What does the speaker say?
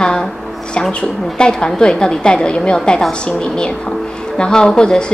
他相处，你带团队到底带的有没有带到心里面哈？然后或者是。